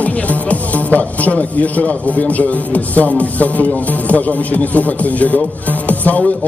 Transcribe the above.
Tak, Przemek, jeszcze raz, bo wiem, że sam startując zdarza mi się nie słuchać sędziego. Cały